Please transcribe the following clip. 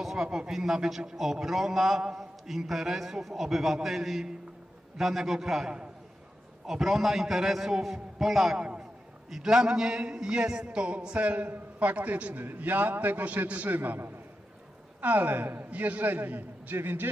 Posła powinna być obrona interesów obywateli danego kraju. Obrona interesów Polaków. I dla mnie jest to cel faktyczny. Ja tego się trzymam. Ale jeżeli 90